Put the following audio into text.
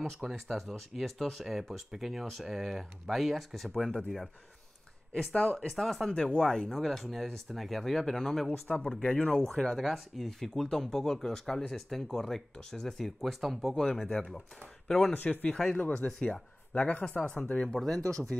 Con estas dos y estos pues pequeños bahías que se pueden retirar. Está bastante guay, ¿no? Que las unidades estén aquí arriba, pero no me gusta porque hay un agujero atrás y dificulta un poco que los cables estén correctos, es decir, cuesta un poco de meterlo. Pero bueno, si os fijáis lo que os decía, la caja está bastante bien por dentro, suficiente.